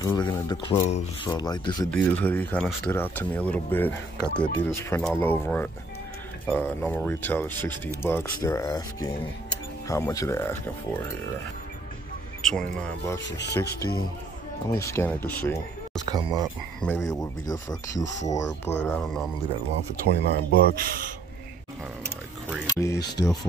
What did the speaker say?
Looking at the clothes, so like this Adidas hoodie kind of stood out to me a little bit. Got the Adidas print all over it. Normal retail is 60 bucks. They're asking, how much are they asking for here? 29 bucks for 60. Let me scan it to see. It's come up. Maybe it would be good for Q4, but I don't know. I'm gonna leave that alone for 29 bucks. I don't know, like crazy. Still for.